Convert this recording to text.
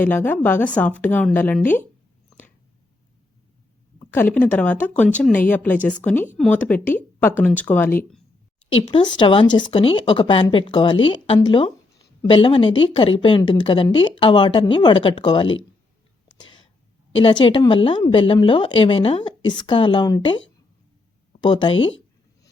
ఇలాగా బాగా సాఫ్ట్గా ఉండాలండి. కలిపిన తర్వాత కొంచెం నెయ్యి అప్లై చేసుకొని మూత పెట్టి పక్కనుంచుకోవాలి. ఇప్పుడు స్టవ్ ఆన్ చేసుకొని ఒక ప్యాన్ పెట్టుకోవాలి. అందులో బెల్లం అనేది కరిగిపోయి ఉంటుంది కదండి, ఆ వాటర్ని వడకట్టుకోవాలి. ఇలా చేయటం వల్ల బెల్లంలో ఏమైనా ఇసుక అలా ఉంటే పోతాయి.